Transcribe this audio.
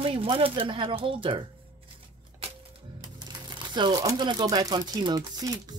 Only one of them had a holder. So I'm going to go back on Temu, see.